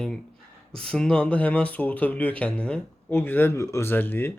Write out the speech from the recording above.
Isındığı anda hemen soğutabiliyor kendini. O güzel bir özelliği.